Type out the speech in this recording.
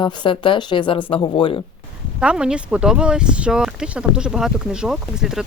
Все те, що я зараз наговорю. Там мені сподобалось, що фактично там дуже багато книжок з літератури.